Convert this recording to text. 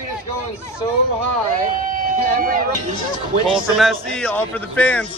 Is going so high. Cole from SE, all for the fans.